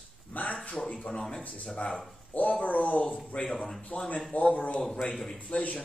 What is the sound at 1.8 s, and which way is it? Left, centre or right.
Speech, left.